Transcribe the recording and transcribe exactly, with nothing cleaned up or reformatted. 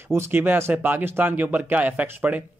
उसकी वजह से पाकिस्तान के ऊपर क्या इफेक्ट्स पड़े।